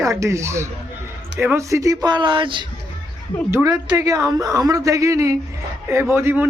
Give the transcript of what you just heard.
Artist. এবং স্মৃতিপাল আজ দূরের থেকে আমরা দেখিনি এই বৌদিমণি।